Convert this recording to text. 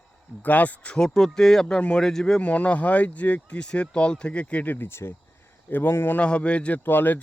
গাছ ছোটোতেই আপনার মরে যাবে, মনে হয় যে কিসে তল থেকে কেটে দিচ্ছে এবং মনে হবে যে তলে।